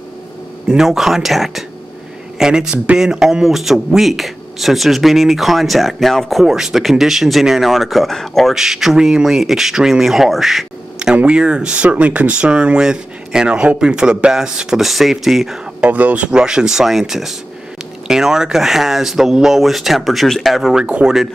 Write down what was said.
No contact. And it's been almost a week since there's been any contact. Now, of course, the conditions in Antarctica are extremely, extremely harsh. And we are certainly concerned with and are hoping for the best for the safety of those Russian scientists. Antarctica has the lowest temperatures ever recorded.